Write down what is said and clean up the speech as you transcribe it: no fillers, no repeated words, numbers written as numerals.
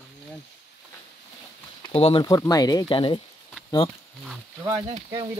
ເພາະວ່າມັນພົດໃໝ່ເດ້ອາຈານເອີຍເນາະ. ແຕ່ວ່າຍັງແກງວິດີ